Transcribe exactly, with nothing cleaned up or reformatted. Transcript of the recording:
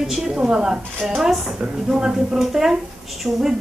Перечитувала вас і думати про те, що ви.